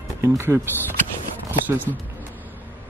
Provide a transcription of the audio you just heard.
Indkøbsprocessen.